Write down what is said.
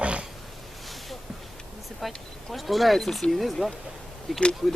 Засипати кожну Вставляється сіянець, да? Тільки ви.